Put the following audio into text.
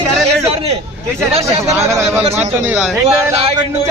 కేసీఆర్ని. విమర్శ. 2001 నుంచి.